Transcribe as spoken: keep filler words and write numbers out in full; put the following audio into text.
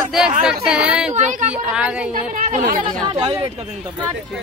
देख सकते हैं जो कि आ गई हैं पूनम जी यहाँ पे।